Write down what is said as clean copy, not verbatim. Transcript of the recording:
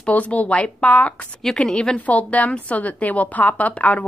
Disposable wipe box. You can even fold them so that they will pop up out of